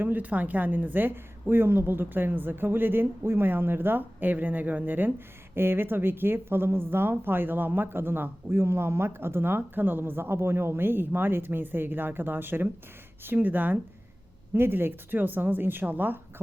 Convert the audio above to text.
Lütfen kendinize uyumlu bulduklarınızı kabul edin. Uymayanları da evrene gönderin. Ve tabii ki falımızdan faydalanmak adına, uyumlanmak adına kanalımıza abone olmayı ihmal etmeyin sevgili arkadaşlarım. Şimdiden ne dilek tutuyorsanız inşallah.